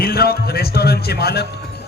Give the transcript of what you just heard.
हिलरॉक रेस्टॉरंटचे मालक.